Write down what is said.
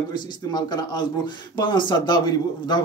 ٲسۍ استعمال کران آز برونٛہہ 5، 7، 10 ؤری، 10۔